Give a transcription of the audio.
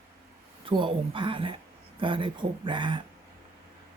ทั่วองค์พระแล้วก็ได้พบแล้ว